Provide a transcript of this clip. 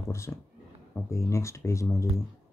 પડશે. Okay, next પેજમાં જોઈએ.